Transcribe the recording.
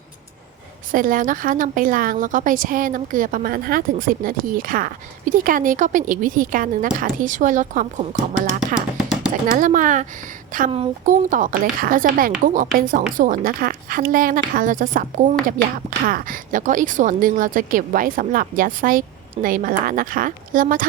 เสร็จแล้วนะคะนำไปล้างแล้วก็ไปแช่น้ำเกลือประมาณ 5-10 นาทีค่ะ วิธีการนี้ก็เป็นอีกวิธีการหนึ่งนะคะ ที่ช่วยลดความขมของมะระค่ะ จากนั้นเรามาทำกุ้งต่อกันเลยค่ะ เราจะแบ่งกุ้งออกเป็น 2 ส่วนนะคะ ขั้นแรกนะคะ เราจะสับกุ้งหยาบๆค่ะ แล้วก็อีกส่วนหนึ่งเราจะเก็บไว้สำหรับยัดไส้ในมะระนะคะ เรามาท